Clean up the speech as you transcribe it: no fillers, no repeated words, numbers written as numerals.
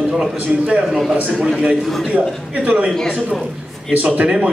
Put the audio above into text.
Controlar los precios internos, para hacer política distributiva. Esto es lo mismo, nosotros sostenemos.